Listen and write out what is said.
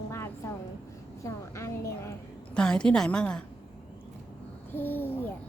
บาทสองอันเลยนะ ไหนที่ไหนมั่งอ่ะ ที่